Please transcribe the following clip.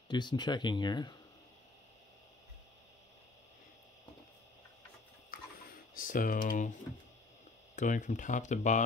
Do some checking here. So going from top to bottom.